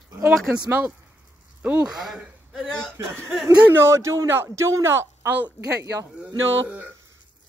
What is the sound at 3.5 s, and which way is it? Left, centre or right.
A man's voice, right.